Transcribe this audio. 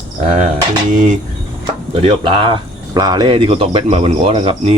ตรงนี้ เดี๋ยวปลาเล่ที่เขาตกเบ็ดมาวันก่อนนะครับนี่